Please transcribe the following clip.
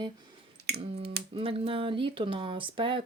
На літо, на спеку.